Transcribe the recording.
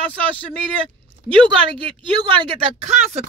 On social media, you're gonna get the consequences.